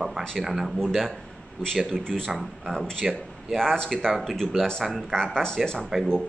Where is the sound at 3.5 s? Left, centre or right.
Centre.